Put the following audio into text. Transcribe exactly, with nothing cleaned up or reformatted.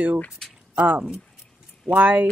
Um, why.